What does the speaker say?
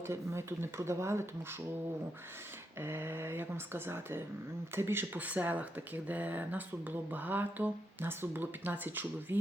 Ми тут не продавали, тому що, як вам сказати, це більше по селах таких, де нас тут було багато, нас тут було 15 чоловік.